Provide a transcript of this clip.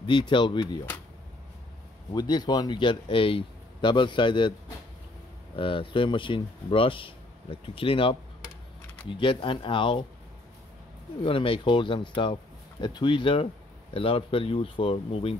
detailed video. With this one, you get a double-sided sewing machine brush, like to clean up. You get an awl, you want to make holes and stuff. A tweezer, a lot of people use for moving.